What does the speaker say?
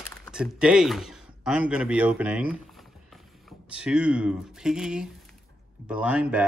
Today, I'm going to be opening two Piggy blind